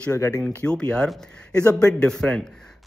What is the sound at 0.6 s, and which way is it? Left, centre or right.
A man's voice, centre.